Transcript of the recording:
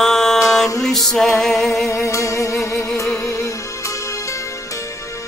Finally say.